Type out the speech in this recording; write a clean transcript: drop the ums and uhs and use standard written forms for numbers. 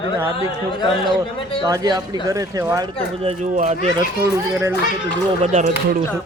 હાર્દિક શુભકામનાઓ. તો આજે આપણી ઘરે છે વાડ, તો બધા જુઓ આજે રસોડું કરેલું છે. તો જુઓ બધા રસોડું.